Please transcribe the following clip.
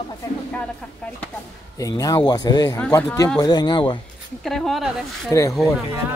Para que cae la cascarita. En agua se deja. ¿Cuánto tiempo se deja en agua? 3 horas. 3 horas.